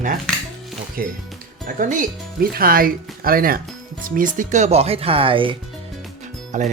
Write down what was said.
นะ โอเค แล้วก็นี่มีถ่ายอะไรเนี่ย มีสติกเกอร์บอกให้ถ่าย อะไรเนี่ย